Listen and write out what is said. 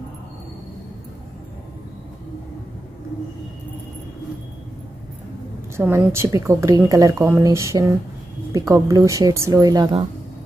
So మంచి peacock green colour combination, peacock blue షేడ్స్లో ఇలాగా.